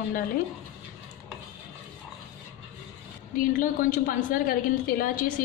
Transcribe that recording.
ఉండాలి. దీంట్లో కొంచెం పంచదార కరిగిన ఇలాచీ.